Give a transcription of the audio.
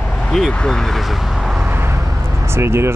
И полный режим. Средний режим.